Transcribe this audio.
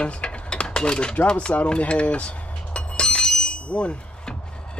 Where the driver's side only has one.